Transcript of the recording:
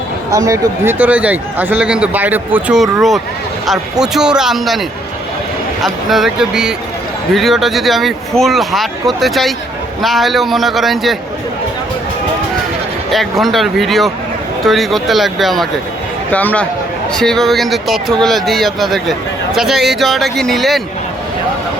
আমরা একটু ভিতরে যাই। আসলে কিন্তু বাইরে প্রচুর রোদ আর প্রচুর আমদানি। আপনাদেরকে ভিডিওটা যদি আমি ফুল হাট করতে চাই, না হলেও মনে করেন যে 1 ঘন্টার ভিডিও তৈরি করতে লাগবে আমাকে। তো আমরা সেইভাবে কিন্তু তথ্যগুলো দিই আপনাদেরকে। চাচা, এই জোড়াটা কি নিলেন?